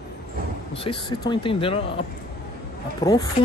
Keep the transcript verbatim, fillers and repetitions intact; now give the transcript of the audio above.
Não sei se vocês estão entendendo a, a profundidade.